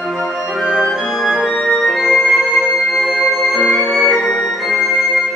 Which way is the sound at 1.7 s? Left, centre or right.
Centre.